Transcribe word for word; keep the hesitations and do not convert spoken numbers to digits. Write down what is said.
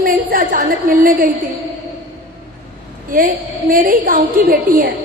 मैं इनसे अचानक मिलने गई थी। ये मेरे ही गांव की बेटी है।